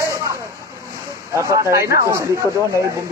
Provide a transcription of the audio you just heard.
Apat na dito sa likod doon ay.